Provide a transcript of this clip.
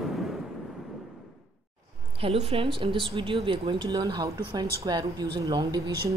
Hello friends, in this video we are going to learn how to find square root using long division.